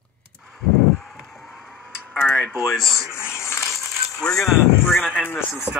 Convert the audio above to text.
All right, boys. We're gonna end this in style.